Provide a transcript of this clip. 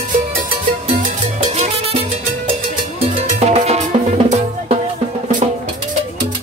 (no speech)